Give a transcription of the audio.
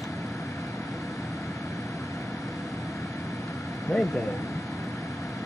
ないんだよ。